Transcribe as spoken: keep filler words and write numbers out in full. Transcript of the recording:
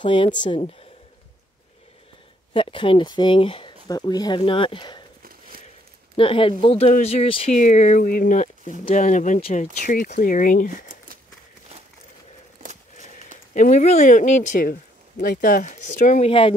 Plants and that kind of thing. But we have not not had bulldozers here. We've not done a bunch of tree clearing. And we really don't need to. Like the storm we had.